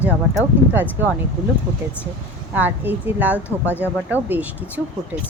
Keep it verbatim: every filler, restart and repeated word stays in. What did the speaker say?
জবাটাও কিন্তু আজকে অনেকগুলো ফুটেছে। আর এই যে লাল থোপা জবাটাও বেশ কিছু ফুটেছে।